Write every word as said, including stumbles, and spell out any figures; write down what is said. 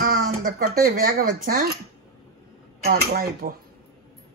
அந்த கொட்டையை வேக வச்சேன், பார்க்கலாம் இப்போது.